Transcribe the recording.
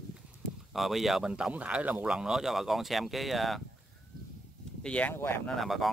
Rồi bây giờ mình tổng thể là một lần nữa cho bà con xem cái dáng của em đó nè bà con.